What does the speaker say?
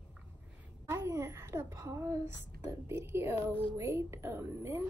I had to pause the video. Wait a minute.